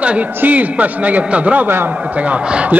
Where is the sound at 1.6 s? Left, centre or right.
Right.